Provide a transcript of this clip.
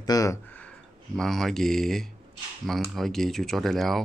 的，吂可以，吂可以就做得了。